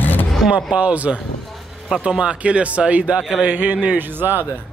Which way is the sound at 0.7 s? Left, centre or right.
Right.